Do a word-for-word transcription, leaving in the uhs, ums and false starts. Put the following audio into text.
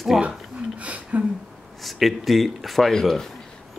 Wow. Eighty-five. Ah.